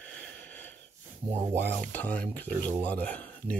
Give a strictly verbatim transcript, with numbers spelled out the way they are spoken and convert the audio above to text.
More wild thyme, because there's a lot of new.